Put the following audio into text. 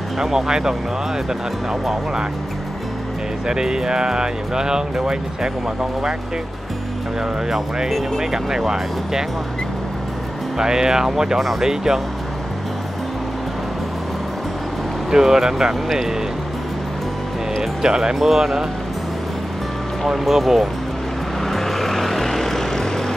Khoảng 1-2 tuần nữa thì tình hình ổn ổn lại thì sẽ đi nhiều nơi hơn để quay chia sẻ cùng bà con cô bác, chứ vòng vòng vòng đây mấy cảnh này hoài cũng chán quá, lại không có chỗ nào đi hết trơn. Trưa rảnh rảnh thì trời lại mưa nữa, ôi mưa buồn.